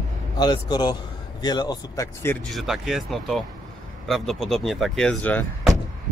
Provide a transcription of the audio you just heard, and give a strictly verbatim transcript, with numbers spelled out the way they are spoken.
Ale skoro wiele osób tak twierdzi, że tak jest, no to prawdopodobnie tak jest, że